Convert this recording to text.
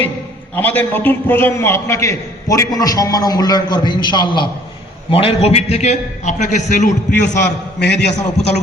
আমাদের নতুন প্রজন্ম আপনাকে পরিপূর্ণ সম্মান ও মূল্যায়ন করবে ইনশাআল্লাহ। মনের গভীর থেকে আপনাকে স্যালুট প্রিয় স্যার মেহেদী হাসান অপু।